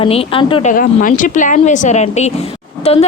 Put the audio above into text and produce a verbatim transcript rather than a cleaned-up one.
అని అంటుండగా, మంచి ప్లాన్ వేశారంటే తొందర.